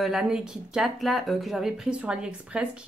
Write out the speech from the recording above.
La Naked Cat là, que j'avais pris sur AliExpress, qui